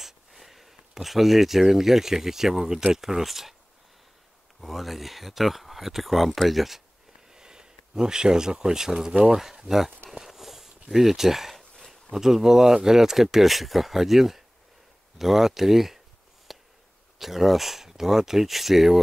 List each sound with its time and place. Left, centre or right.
0.0 s speech: centre
4.6 s speech: centre
7.2 s speech: centre
10.1 s a sound: centre
12.1 s speech: centre
16.5 s a sound: centre
17.2 s speech: centre